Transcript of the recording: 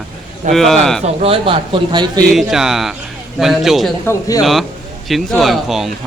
เพื่อ ฝรั่ง200 บาทคนไทยฟรี ที่จะบรรจุ ในเชิงท่องเที่ยว เนาะชิ้นส่วนของ